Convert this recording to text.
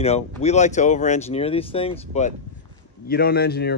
We like to over-engineer these things, but you don't engineer